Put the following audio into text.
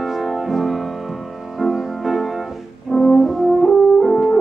(no speech)